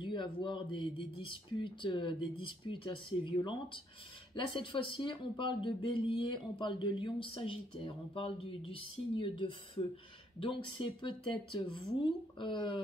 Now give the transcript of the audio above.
Dû avoir des disputes assez violentes. Là, cette fois-ci, on parle de Bélier, on parle de Lion, Sagittaire, on parle du signe de feu. Donc, c'est peut-être vous.